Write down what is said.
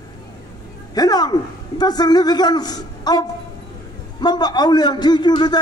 Henang, the significance of Mamba Aoleang thi ju de.